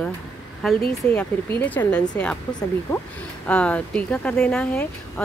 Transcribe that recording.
हल्दी से या फिर पीले चंदन से आपको सभी को टीका कर देना है। और।